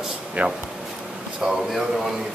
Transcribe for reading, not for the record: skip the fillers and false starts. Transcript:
Yep. So the other one you